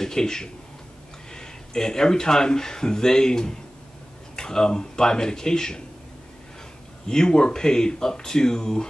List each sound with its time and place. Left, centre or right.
0.0 s speech: centre
7.1 s speech: centre